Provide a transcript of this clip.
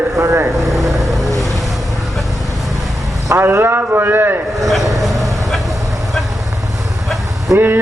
শুনে আল্লাহ বলে।